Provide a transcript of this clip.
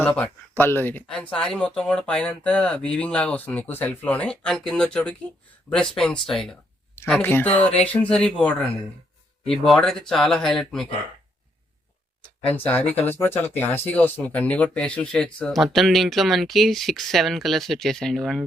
Part. పల్లు ఇది. And sari మొత్తం కూడా పైన అంతా వీవింగ్ లాగా వస్తుంది మీకు సెల్ఫ్ లోనే. అండ్ కింద వచ్చేటికి brush paint style and with రేషం zari border అండి ఇది. ఈ బార్డర్ అయితే చాలా హైలైట్ మీకు. అండ్ శారీ కలర్స్ కూడా చాలా క్లాసీగా వస్తుంది మీకు. అన్ని కూడా పేస్టల్ షేడ్స్. మొత్తం దీంట్లో మనకి 6-7 కలర్స్ వచ్చేసాయండి. వన్.